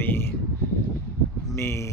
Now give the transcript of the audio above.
Mi.